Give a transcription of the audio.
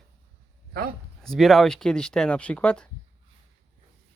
Co? Zbierałeś kiedyś te na przykład?